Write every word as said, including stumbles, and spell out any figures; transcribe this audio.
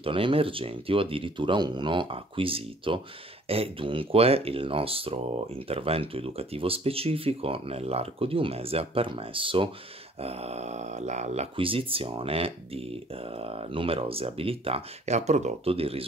Emergenti o addirittura uno acquisito, e dunque il nostro intervento educativo specifico nell'arco di un mese ha permesso eh, la, l'acquisizione di eh, numerose abilità e ha prodotto dei risultati.